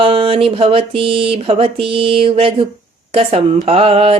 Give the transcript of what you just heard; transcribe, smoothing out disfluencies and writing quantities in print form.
भवती भवती व्रदुःखसम्भार।